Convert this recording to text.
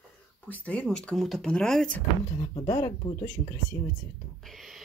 Пусть стоит, может, кому-то понравится, кому-то на подарок будет очень красивый цветок.